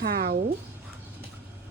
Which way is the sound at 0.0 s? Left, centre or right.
Right.